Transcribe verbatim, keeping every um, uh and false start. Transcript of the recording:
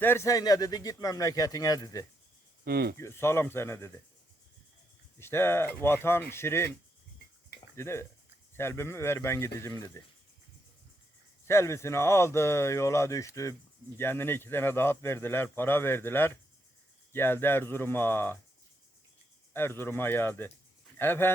Dersen ne dedi, git memleketine dedi. Hı. Salam sana dedi. İşte vatan şirin dedi. Selbimi ver ben gideceğim dedi. Selbisini aldı, yola düştü. Kendine iki tane dağıt verdiler, para verdiler. Geldi Erzurum'a. Erzurum'a geldi. Efendim.